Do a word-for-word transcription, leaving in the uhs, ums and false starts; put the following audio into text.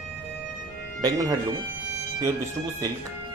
Bengal handloom, pure Bishnupur silk.